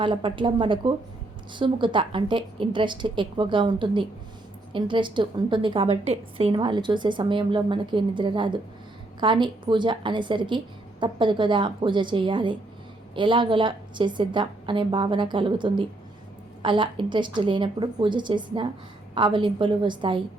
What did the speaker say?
వాళ్ళ పట్ల మనకు సుముఖత అంటే ఇంట్రెస్ట్ ఎక్కువగా ఉంటుంది. ఇంట్రెస్ట్ ఉంటుంది కాబట్టి సినిమాలు చూసే సమయంలో మనకి నిద్ర రాదు. కానీ పూజ అనేసరికి తప్పదు కదా, పూజ చేయాలి, ఎలాగోలా చేసేద్దాం అనే భావన కలుగుతుంది. అలా ఇంట్రెస్ట్ లేనప్పుడు పూజ చేసిన ఆవలింపులు వస్తాయి.